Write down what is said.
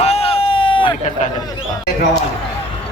మణికంఠ గారి రావాలి.